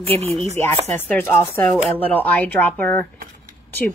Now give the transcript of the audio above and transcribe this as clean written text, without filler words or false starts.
Give you easy access. There's also a little eyedropper to